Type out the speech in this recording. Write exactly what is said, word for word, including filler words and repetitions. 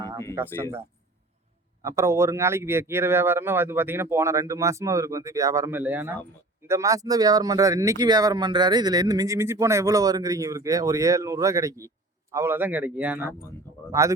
கஷ்டம்தான். அப்புறம் ஒரு நாளைக்கு வி- கீரை வியாபாரமே வந்து பார்த்தீங்கன்னா போன ரெண்டு மாசமா அவருக்கு வந்து வியாபாரமே இல்லை. ஏன்னா ஆமா. இந்த மாசம் தான் வியாபாரம் பண்றாரு, இன்னைக்கு வியாபாரம் பண்றாரு. இதுல இருந்து மிஞ்சி மிஞ்சி போனா எவ்வளவு வருங்கிறீங்க இவருக்கு? ஒரு ஏழுநூறு ரூபா கிடைக்கும், அவ்வளவுதான் கிடைக்கும். ஏன்னா ஆமாங்க, அவ்வளவுதான். அது.